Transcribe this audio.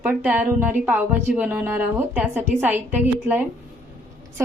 पट तयार होणारी पावभाजी बनवणार आहोत. त्यासाठी साहित्य घेतलं आहे.